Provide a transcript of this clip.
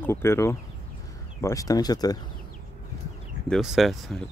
Recuperou bastante até. Deu certo.